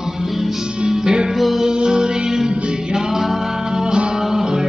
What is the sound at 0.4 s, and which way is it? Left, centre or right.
Music, centre.